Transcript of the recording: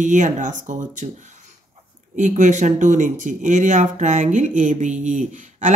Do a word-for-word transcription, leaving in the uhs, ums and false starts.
అని రాసుకోవచ్చు. Equation two నుంచి area of triangle ABE. అలా.